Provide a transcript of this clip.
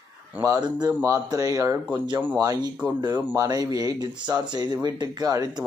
மருந்து மாத்திரைகள் கொஞ்சம் வாங்கி கொண்டு மனைவியை டிஸ்சார்ஜ் செய்து வீட்டுக்கு அழைத்து.